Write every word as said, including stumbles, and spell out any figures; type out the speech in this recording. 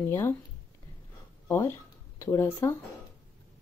धनिया और थोड़ा सा।